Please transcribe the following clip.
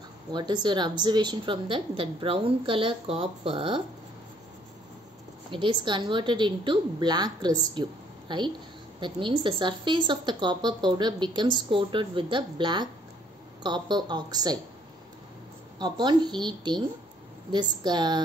What is your observation from that? That brown color copper, it is converted into black residue, right? That means the surface of the copper powder becomes coated with the black copper oxide. Upon heating, this